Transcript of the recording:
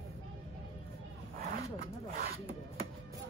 என்னடா?